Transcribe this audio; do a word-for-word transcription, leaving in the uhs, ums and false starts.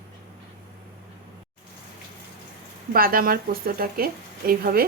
বাদাম আর পোস্তটাকে এইভাবে।